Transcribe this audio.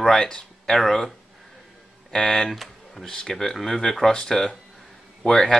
Right arrow, and I'll just skip it and move it across to where it has.